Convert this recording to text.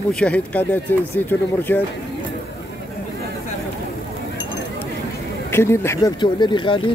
مشاهد قناة الزيتون ومرجان، كاينين الحباب تاعنا اللي غاليين.